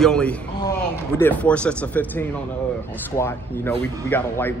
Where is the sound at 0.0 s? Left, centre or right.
Centre.